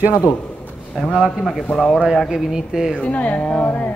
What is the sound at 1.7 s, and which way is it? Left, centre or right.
Speech, centre.